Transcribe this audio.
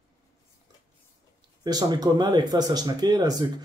És amikor már elég feszesnek érezzük,